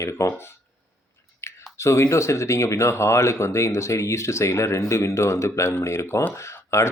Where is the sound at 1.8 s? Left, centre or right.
Left.